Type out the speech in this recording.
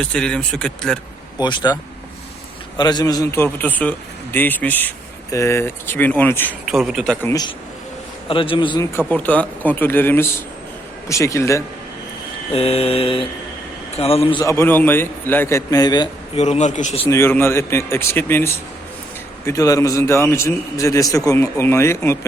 Gösterelim, soketler boşta. Aracımızın torpidosu değişmiş. 2013 torpido takılmış. Aracımızın kaporta kontrollerimiz bu şekilde. Kanalımıza abone olmayı, like etmeyi ve yorumlar köşesinde yorumlar etmeyi eksik etmeyiniz. Videolarımızın devamı için bize destek olmayı unutmayın.